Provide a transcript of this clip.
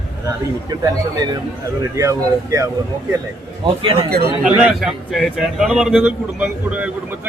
അത് എനിക്കും ടെൻഷൻ വരും, അത് റെഡി ആവുമോ, ഓക്കെ ആവുമോ, ഓക്കെ അല്ലേ? അല്ല, ചേട്ടനാണ് പറഞ്ഞത് കുടുംബത്തെ.